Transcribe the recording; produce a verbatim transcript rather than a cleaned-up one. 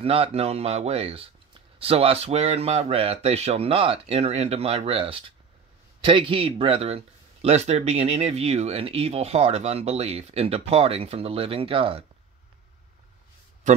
Not known my ways. So I swear in my wrath, they shall not enter into my rest. Take heed, brethren, lest there be in any of you an evil heart of unbelief in departing from the living God. From